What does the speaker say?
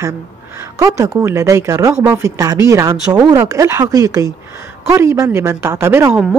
قد تكون لديك الرغبة في التعبير عن شعورك الحقيقي قريبا لمن تعتبرهم.